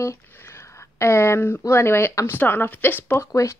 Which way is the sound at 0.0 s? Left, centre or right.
Left.